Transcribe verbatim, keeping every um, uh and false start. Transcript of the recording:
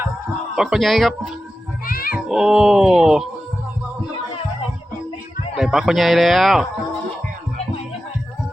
ปลาคอใหญ่ครับ โอ้ ได้ปลาคอใหญ่แล้ว